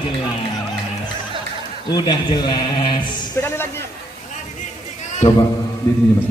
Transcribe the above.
Jelas. Udah jelas. Sekali lagi. Coba di sini, Mas.